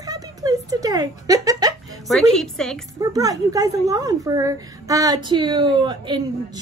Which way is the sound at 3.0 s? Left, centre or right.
Centre.